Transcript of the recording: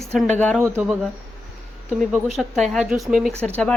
थंडगार होतो बघा. तुम्ही बघू शकता, हा ज्यूस मी मिक्सरच्या.